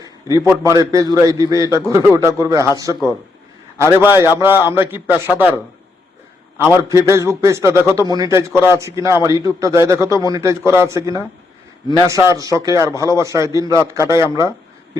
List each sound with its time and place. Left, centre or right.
0.0 s a sound: centre
0.6 s a man's voice: centre
4.0 s a man's voice: centre
6.7 s a man's voice: centre
10.0 s a man's voice: centre
10.3 s a man's voice: centre